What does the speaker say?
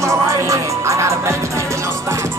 My right hand. I got a baby, can't be no stop.